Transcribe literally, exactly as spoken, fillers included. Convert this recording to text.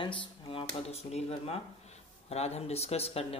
Friends, मैं हूं आपका दोस्त सुनील वर्मा और आज हम डिस्कस करने।